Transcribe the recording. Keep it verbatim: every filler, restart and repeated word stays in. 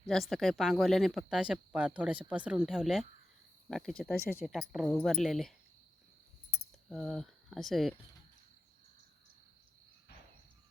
जास्त काही पांगवल्या नाही, फक्त अशा पा थोड्याशा पसरून ठेवल्या, बाकीचे तशाचे ट्रॅक्टर उभारलेले. तर असे.